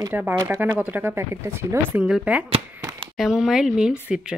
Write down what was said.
এটা 12 টাকা না কত টাকা প্যাকেটটা ছিল, single pack. Chamomile mint citrus.